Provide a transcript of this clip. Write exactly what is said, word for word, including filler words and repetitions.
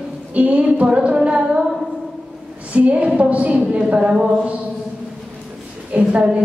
Y por otro lado, si es posible para vos establecer